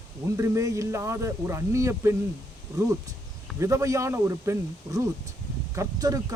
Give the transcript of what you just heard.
ஒன்றுமே இல்லாத ஒரு அந்நிய பெண் ரூத், விதவையான ஒரு பெண் ரூத், கர்த்தருக்கு.